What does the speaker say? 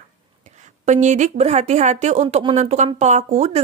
Penyidik berhati-hati untuk menentukan pelaku.